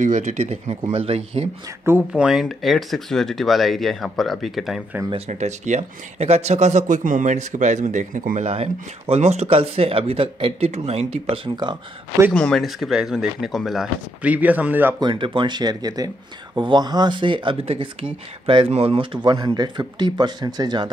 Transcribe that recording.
USDT देखने को मिल रही है। 2.86 USDT वाला एरिया यहाँ पर अभी के टाइम फ्रेम में इसने टच किया। एक अच्छा खासा क्विक मूवमेंट इसके प्राइस में देखने को मिला है। ऑलमोस्ट कल से अभी तक 80 to 90% का क्विक मूवमेंट इसके प्राइस में देखने को मिला है। प्रीवियस हमने जो आपको entry point share किए थे वहाँ से अभी तक इसकी प्राइस में ऑलमोस्ट 150% से ज़्यादा।